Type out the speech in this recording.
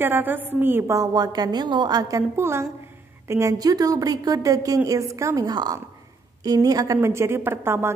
Secara resmi bahwa Canelo akan pulang dengan judul berikut The King is Coming Home. Ini akan menjadi pertama.